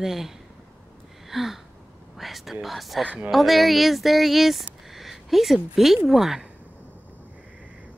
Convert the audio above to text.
There. Where's the possum? Oh, there he is, there he is. He's a big one.